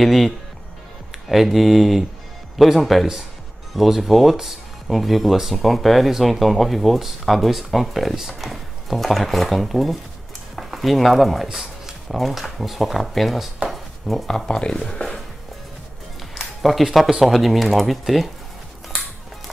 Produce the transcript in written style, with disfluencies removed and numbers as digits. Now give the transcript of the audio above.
Ele é de 2 amperes, 12 volts, 1,5 amperes ou então 9 volts a 2 amperes. Então vou estar recolocando tudo e nada mais. Então vamos focar apenas no aparelho. Então aqui está, pessoal, o Redmi 9T.